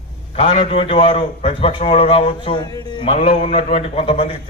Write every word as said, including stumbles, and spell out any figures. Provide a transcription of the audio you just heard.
కానటువంటి వారు ప్రతిపక్షంలో కావచ్చు, మనలో ఉన్నటువంటి కొంతమందికి.